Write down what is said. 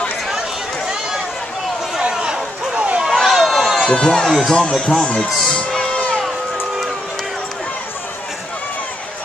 The flag is on the Comets.